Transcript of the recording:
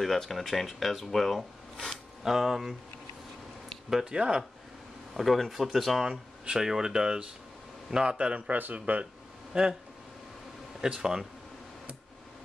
That's going to change as well. But yeah, I'll go ahead and flip this on, show you what it does. Not that impressive, but it's fun.